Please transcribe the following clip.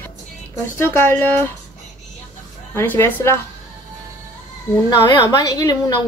Lepas tu colour ni macam biasalah. Muna memang banyak gila Muna.